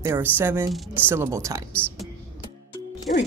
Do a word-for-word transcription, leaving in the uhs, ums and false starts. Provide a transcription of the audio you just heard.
There are seven syllable types. Here we